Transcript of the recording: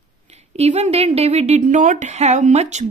Even then, Davy did not have much.